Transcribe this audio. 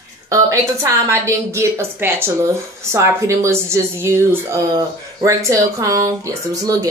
At the time, I didn't get a spatula, so I pretty much just used a rattail comb. Yes, it was a little.